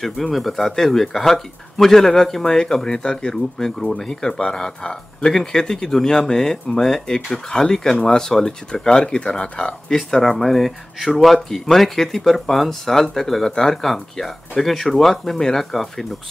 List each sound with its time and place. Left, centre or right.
0.0 s speech: centre; by 9.9 s left
9.9 s speech: centre